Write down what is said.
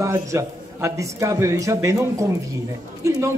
A discapito dice vabbè, non conviene. Il non